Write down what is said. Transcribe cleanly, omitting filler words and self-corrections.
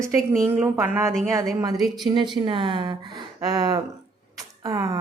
Mistake நீங்களும் பண்ணாதீங்க. அதே மாதிரி சின்ன சின்ன.